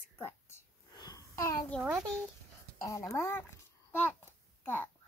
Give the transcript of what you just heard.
Scratch. And you're ready, and a mark, set, go.